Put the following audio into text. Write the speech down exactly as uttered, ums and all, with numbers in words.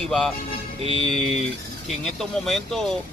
Eh, que en estos momentos.